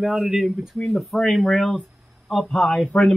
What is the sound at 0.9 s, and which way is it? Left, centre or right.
Speech, centre.